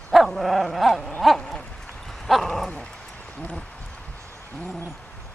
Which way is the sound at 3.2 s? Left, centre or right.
Centre.